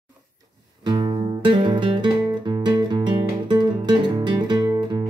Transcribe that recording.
(no speech)